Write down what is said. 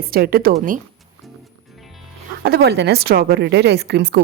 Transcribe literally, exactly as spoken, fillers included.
ആയിട്ട് തോന്നി. അതുപോലെ തന്നെ സ്ട്രോബെറിയുടെ ഒരു ice cream scoop.